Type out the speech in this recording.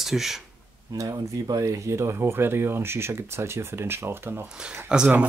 Ne, und wie bei jeder hochwertigeren Shisha gibt es halt hier für den Schlauch dann noch. Also.